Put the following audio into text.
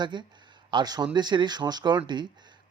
থাকে। আর সন্দেশের এই সংস্করণটি।